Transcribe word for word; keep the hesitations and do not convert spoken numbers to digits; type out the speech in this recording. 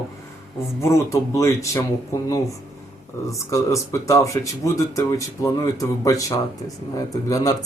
В бруд обличчям окунув, ска- спитавши, чи будете ви, чи плануєте вибачатись. Знаєте, для.